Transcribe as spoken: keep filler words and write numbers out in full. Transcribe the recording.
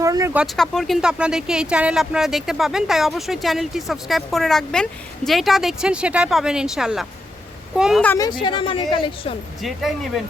ধরনের গজ কাপড় কিন্তু আপনাদেরকে এই চ্যানেল আপনারা দেখতে পাবেন, তাই অবশ্যই চ্যানেলটি সাবস্ক্রাইব করে রাখবেন। যেটা দেখছেন সেটাই পাবেন ইনশাল্লাহ। কম দামে সেরা মানের কালেকশন। যেটাই নেবেন।